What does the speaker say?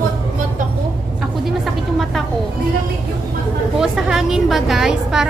Mata ko. Ako din masakit yung mata ko. Nilamig yung mata. O, sa hangin ba guys? Para